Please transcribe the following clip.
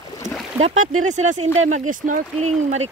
Dapat dire sila sa Inday mag-snorkeling.